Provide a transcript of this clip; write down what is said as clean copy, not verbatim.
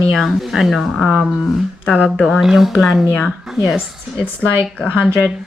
Yung, ano, tawag doon, yung plan niya. Yes, it's like 100.